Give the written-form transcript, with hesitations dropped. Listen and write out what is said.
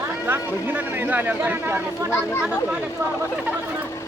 नाही झाल्या.